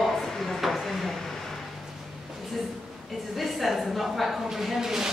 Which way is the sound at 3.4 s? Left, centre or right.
Centre.